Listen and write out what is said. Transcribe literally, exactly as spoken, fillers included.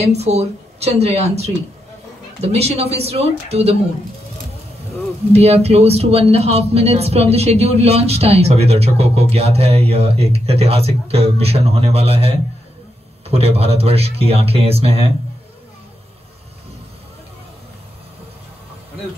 M four Chandrayaan three, the mission of ISRO to the moon. We are close to one and a half minutes from the scheduled launch time. सभी दर्शकों को ज्ञात है, यह एक ऐतिहासिक mission होने वाला है। पूरे भारतवर्ष की आंखें इसमें हैं।